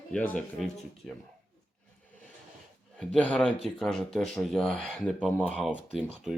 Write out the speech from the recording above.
Я закрив цю тему. Де гарантії, каже, те, що я не помагав тим, хто